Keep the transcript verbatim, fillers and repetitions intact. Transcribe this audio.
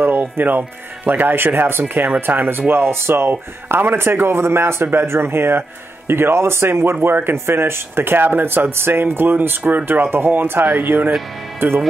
Little, you know, like I should have some camera time as well. So I'm gonna take over the master bedroom here. You get all the same woodwork and finish. The cabinets are the same, glued and screwed throughout the whole entire unit, through the